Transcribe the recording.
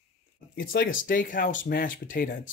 It's like a steakhouse mashed potato.